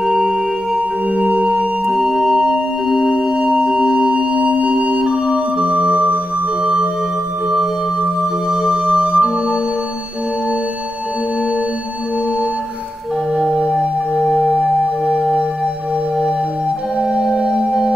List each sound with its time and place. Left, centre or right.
0.0 s singing bowl: centre
0.7 s singing bowl: right
1.9 s music: centre
3.2 s singing bowl: right
4.1 s music: right
8.2 s music: centre
13.6 s music: right
17.0 s organ: centre
17.4 s singing bowl: right